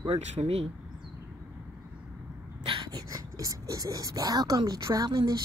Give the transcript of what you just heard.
Works for me. Is Val gonna be traveling this